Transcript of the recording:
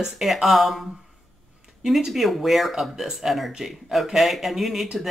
You need to be aware of this energy, okay? And you need to